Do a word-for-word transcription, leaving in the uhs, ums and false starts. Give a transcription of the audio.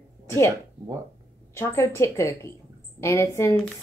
Tip. What? Choco tip cookie. And it's in